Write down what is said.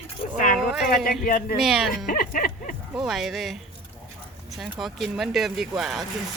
อุตส่าห์ลดมาจากเดือนเดียว แม่นบ่ไหวเลย ฉันขอกินเหมือนเดิมดีกว่าเอากิน